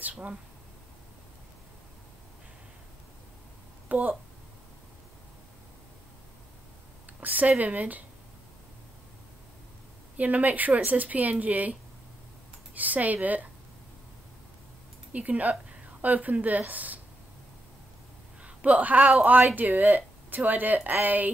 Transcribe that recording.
This one. But save image. You're gonna make sure it says PNG. Save it. You can open this. But how I do it to edit a